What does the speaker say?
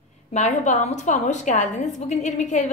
Merhaba, mutfağıma hoş geldiniz. Bugün irmik helvası